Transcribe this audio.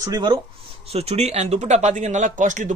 சுடி வரும். So chudi and dupatta பாத்தீங்கன்னா நல்லா காஸ்ட்லி.